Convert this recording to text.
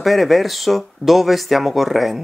Sapere verso dove stiamo correndo.